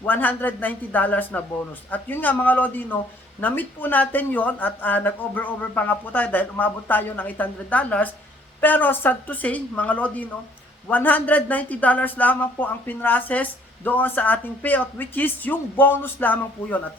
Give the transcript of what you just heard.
$190 na bonus. At yun nga, mga Lodi, no, na-meet po natin yon at nag-over-over pa nga po tayo dahil umabot tayo ng $800. Pero sad to say, mga Lodi, no, $190 lamang po ang pinrocess doon sa ating payout, which is yung bonus lamang po yon. At